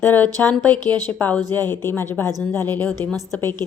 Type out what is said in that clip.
तर छानपैकी असे पाव जे आहे ते माझे भाजून झालेले होते मस्तपैकी.